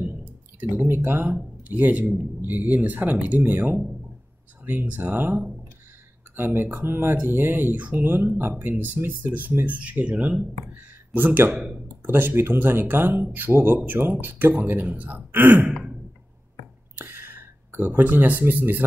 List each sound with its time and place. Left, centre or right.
0.0 s a sound: right
0.8 s speech: right
10.7 s a sound: right
11.5 s speech: centre
12.0 s speech: right
15.7 s sigh: centre
17.0 s speech: right